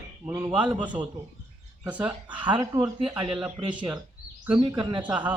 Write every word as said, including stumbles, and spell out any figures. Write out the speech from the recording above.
म्हणून वाल बसवतो, तसं हार्टवरती आलेला प्रेशर कमी करण्याचा हा.